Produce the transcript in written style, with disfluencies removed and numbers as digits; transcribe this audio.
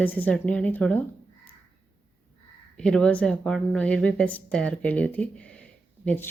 चटणी आणि थोडं हिरवं जे आपण हिरवी पेस्ट तयार केली होती मिरची.